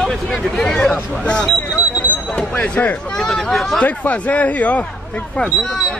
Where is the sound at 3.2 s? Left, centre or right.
Centre.